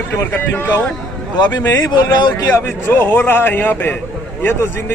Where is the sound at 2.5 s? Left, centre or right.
Left.